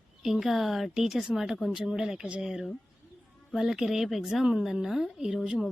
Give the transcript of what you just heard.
ఇంకా టీచర్స్ మాట కొంచెం కూడా లెక్క చేయరు. వాళ్ళకి రేపు ఎగ్జామ్ ఉందన్న ఈరోజు.